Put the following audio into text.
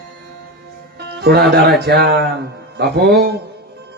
થોડા દાડા થયા, બાપુ.